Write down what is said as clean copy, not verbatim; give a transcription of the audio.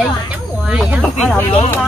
Chấm hoài vậy.